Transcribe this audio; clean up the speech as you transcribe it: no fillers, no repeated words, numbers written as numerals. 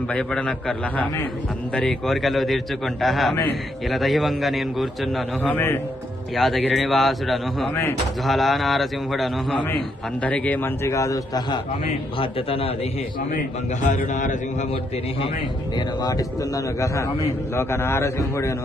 భయపడనక్కర్లా, అందరి కోరికలు తీర్చుకుంటా. ఇలా దైవంగా నేను కూర్చున్నాను. యాదగిరి నివాసుడను, జ్వాలా నారసింహుడను, అందరికీ మంచిగా చూస్తా. బాధ్యత నాది. బంగారు నారసింహమూర్తిని నేను మాటిస్తున్నానుగా. లోక నారసింహుడను.